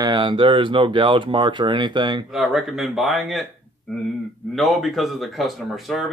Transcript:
And there is no gouge marks or anything. But I recommend buying it? No, because of the customer service.